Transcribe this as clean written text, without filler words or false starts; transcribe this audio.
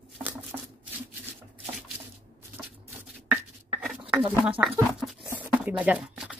Aku tuh nggak bisa masak, tapi belajar.